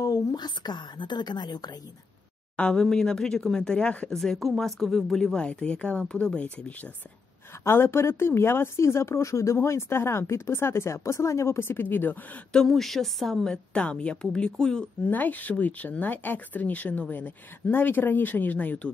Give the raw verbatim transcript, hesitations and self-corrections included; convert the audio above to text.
Маска на телеканалі Україна. А ви мені напишіть у коментарях, за яку маску ви вболіваєте, яка вам подобається більш за все. Але перед тим я вас всіх запрошую до мого інстаграм підписатися, посилання в описі під відео, тому що саме там я публікую найшвидше, найекстреніші новини, навіть раніше, ніж на Ютубі.